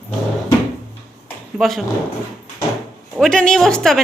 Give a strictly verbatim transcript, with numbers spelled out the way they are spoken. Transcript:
বসো, ওইটা নিয়ে বসতে হবে।